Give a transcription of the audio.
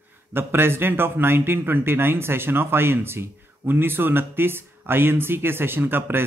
The president of 1929 session of INC, 1929 INC के session का।